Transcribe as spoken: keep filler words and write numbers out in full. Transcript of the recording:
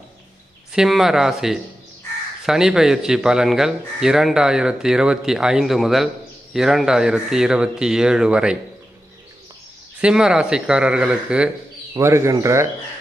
சிம்ம ராசி சனி பயிற்சி பலன்கள் இரண்டாயிரத்தி இருபத்தி ஐந்து முதல் இரண்டாயிரத்தி இருபத்தி ஏழு வரை. சிம்ம ராசிக்காரர்களுக்கு வருகின்ற.